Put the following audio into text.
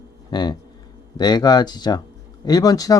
네, 네 가지죠. 1번 칠한.